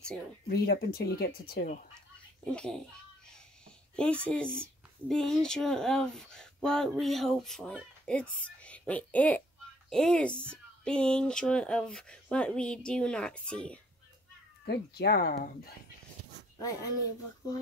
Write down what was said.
2. Read up until you get to 2. Okay. Faith is being sure of what we hope for. It is being sure of what we do not see. Good job. Right, I need a bookmark.